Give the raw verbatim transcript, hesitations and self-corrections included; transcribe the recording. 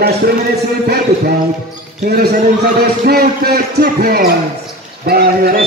Last three minutes and forty-five. Jerusalem sa dos, good for two points by.